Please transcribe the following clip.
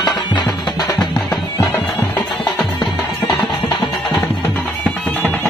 (no speech)